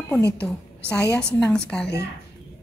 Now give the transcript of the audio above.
Pun itu, saya senang sekali.